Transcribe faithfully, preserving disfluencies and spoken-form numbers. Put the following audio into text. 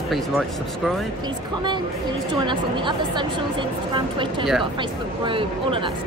Please like, subscribe. Please comment. Please join us on the other socials, Instagram, Twitter, Yeah. We've got a Facebook group, all of that stuff.